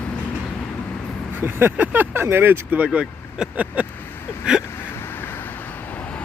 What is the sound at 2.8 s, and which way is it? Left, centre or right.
Speech, centre.